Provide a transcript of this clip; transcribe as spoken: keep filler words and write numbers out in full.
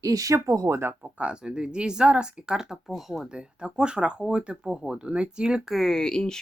І ще погода показує. Дій зараз і карта погоди. Також враховуйте погоду, не тільки інші.